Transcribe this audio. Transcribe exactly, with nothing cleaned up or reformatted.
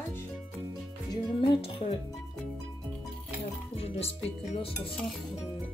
Je vais mettre la poudre de spéculoos au fond de.